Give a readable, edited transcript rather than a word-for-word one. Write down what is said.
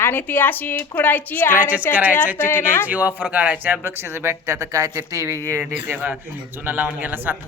आणि ती अशी खुडायची आणि स्क्रॅचेस करायचं, चिठी त्याच्यात आहे ना घ्यायची, ऑफर काढायच्या, बक्षीस भेटतात. काय ते टीव्ही चुना लावून गेला 7.